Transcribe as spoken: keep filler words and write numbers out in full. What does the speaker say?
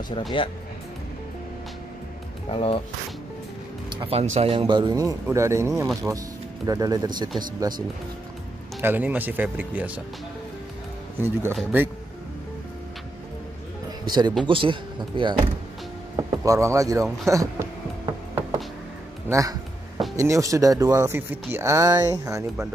Masih rapi ya. Kalau Avanza yang baru ini udah ada ininya Mas Bos, udah ada leather seatnya sebelah sini. Kalau ini masih fabric biasa. Ini juga fabric. Bisa dibungkus sih, tapi ya keluar uang lagi dong. Nah, ini sudah dual V V T I. Nah, ini ban.